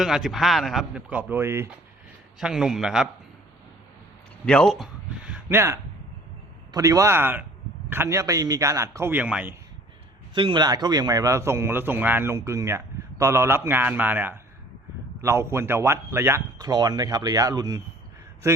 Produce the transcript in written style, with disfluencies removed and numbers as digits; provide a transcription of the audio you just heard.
รื่อง R15 นะครับประกอบโดย ช่างหนุ่มนะครับ เดี๋ยว เนี่ย พอดีว่าคันนี้ไปมีการอัดข้อเหวี่ยงใหม่ ซึ่งเวลาอัดข้อเหวี่ยงใหม่เราส่งงานลงกลึงเนี่ย ตอนเรารับงานมาเนี่ย เราควรจะวัดระยะคลอนนะครับ ระยะรุน ซึ่ง